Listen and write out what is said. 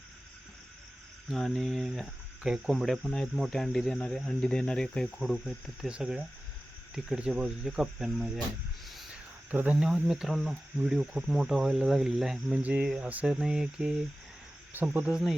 आणि काही कोंबड्या पण आहेत मोठ्या अंडी देणारे, काही खोडूक आहेत, तर ते सगळ्या तिकडच्या बाजूच्या कप्प्यांमध्ये आहेत. तर धन्यवाद मित्रांनो, व्हिडिओ खूप मोठा व्हायला लागलेला आहे, म्हणजे असं नाही आहे की संपतच नाही.